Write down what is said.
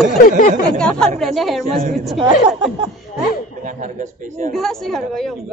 Kain kafan brandnya Hermes Gucci. Dengan harga spesial. Enggak sih, harganya enggak.